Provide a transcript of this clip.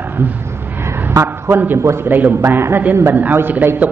អត់ធន់ចំពោះសេចក្តីលំបាកណាទៀត មិនឲ្យសេចក្តីទុក្ខ។